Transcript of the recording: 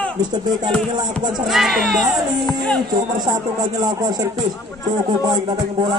Mr. B kali ini lakukan serangan kembali. Nomor 1 kali ini lakukan servis. Cukup baik datangnya bola.